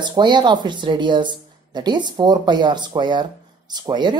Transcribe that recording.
Square of its radius, that is 4 pi r square square.